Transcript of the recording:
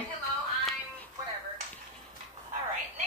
Hello, I'm whatever. All right.